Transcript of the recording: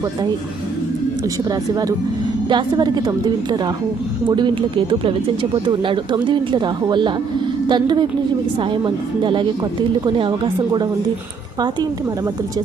పోతాయి. వృషభ రాశివారు. రాశివారికి 9 ఇంట్లో రాహు, 3 ఇంట్లో కేతు ప్రవేశించబోతూ ఉన్నాడు. 9 ఇంట్లో రాహు వల్ల తండ్రి వైపు నుంచి మీకు సాయం అందుతుంది. అలాగే కొత్త ఇల్లు కొనే అవకాశం కూడా ఉంది. పాత ఇంటి మరమ్మతులు.